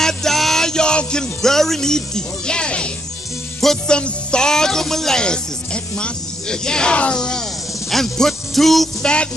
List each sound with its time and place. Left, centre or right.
0.0 s music: centre
9.0 s music: centre